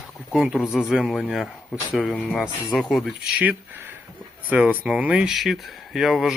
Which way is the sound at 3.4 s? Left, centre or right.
Right.